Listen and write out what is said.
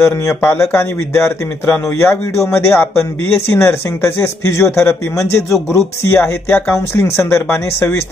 आदरणीय पालक आणि विद्यार्थी मित्रांनो, या व्हिडिओमध्ये आपण BSc nursing तसेच फिजिओथेरपी म्हणजे जो ग्रुप सी आहे त्या काउन्सिलिंग संदर्भाने सविस्तर.